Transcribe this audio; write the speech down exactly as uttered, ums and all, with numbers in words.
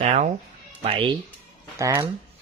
Sáu, bảy, tám.